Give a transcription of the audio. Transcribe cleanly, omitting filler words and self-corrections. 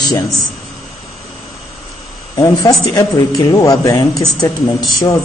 On 1st April, Kiluwa Bank statement shows